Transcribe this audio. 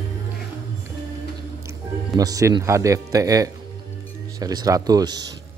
Mesin HDFTE seri 100.